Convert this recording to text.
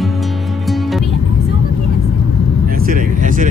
ऐसे होगा कि ऐसे? ऐसे रहेगा, ऐसे।